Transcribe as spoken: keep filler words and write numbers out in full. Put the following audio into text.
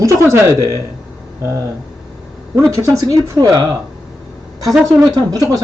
무조건 사야 돼. 어. 오늘 갭상승 일 퍼센트야. 다산 솔루에타는 무조건.